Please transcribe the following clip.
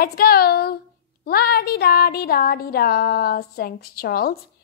Let's go! La-di-da-di-da-di-da, sang Charles.